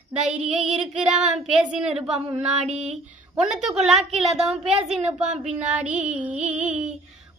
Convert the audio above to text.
தைரியம் இருக்கிறவன் பேசின்னு இருப்பான் முன்னாடி, ஒன்றுத்துக்குள்ளாக்கில்லாதவன் பேசி நிற்பான் பின்னாடி.